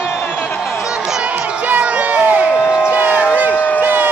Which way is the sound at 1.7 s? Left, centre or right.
Right.